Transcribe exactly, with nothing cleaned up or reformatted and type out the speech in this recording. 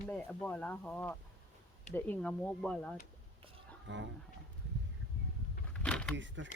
Le a bola ho de inga mo bola. Ja. Tisdag.